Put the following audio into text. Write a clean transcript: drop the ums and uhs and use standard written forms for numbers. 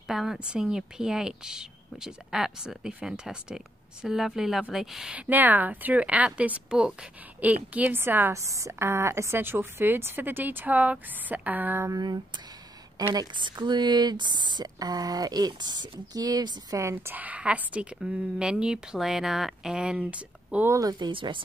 Balancing your pH, which is absolutely fantastic. So lovely, lovely. Now, throughout this book, it gives us essential foods for the detox, and excludes, it gives fantastic menu planner and all of these recipes.